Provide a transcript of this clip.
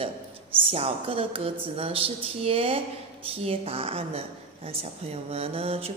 小个的格子呢是贴答案的。那小朋友们呢就。